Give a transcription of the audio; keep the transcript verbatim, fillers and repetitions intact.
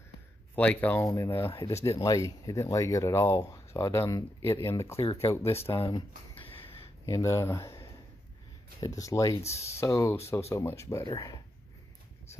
flake on, and uh, it just didn't lay. It didn't lay good at all. So I done it in the clear coat this time, and uh, it just laid so, so, so much better. So.